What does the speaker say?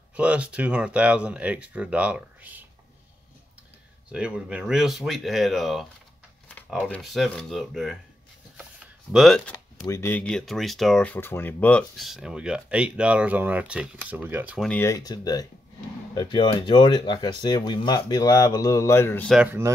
Plus 200,000 extra dollars. So it would have been real sweet to have all them sevens up there. But we did get 3 stars for 20 bucks, and we got $8 on our ticket. So we got 28 today. Hope y'all enjoyed it. Like I said, we might be live a little later this afternoon.